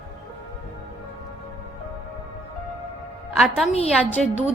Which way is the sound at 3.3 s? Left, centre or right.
Centre.